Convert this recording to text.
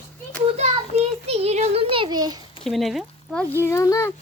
Bu da birisi Yılan'ın evi. Kimin evi? Bak yılanın.